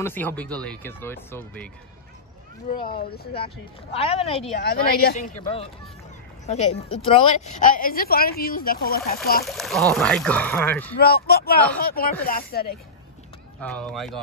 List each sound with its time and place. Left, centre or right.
0.0 s speech: centre
2.8 s speech: left
4.6 s speech: left
7.1 s speech: centre
9.5 s speech: centre
11.0 s speech: left
13.6 s speech: centre